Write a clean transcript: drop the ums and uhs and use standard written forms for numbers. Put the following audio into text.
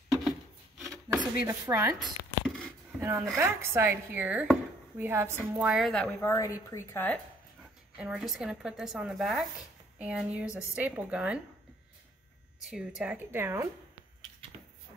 This will be the front, and on the back side here, we have some wire that we've already pre-cut, and we're just going to put this on the back and use a staple gun to tack it down.